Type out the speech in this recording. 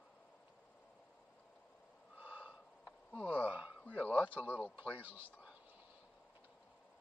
Oh, we got lots of little places.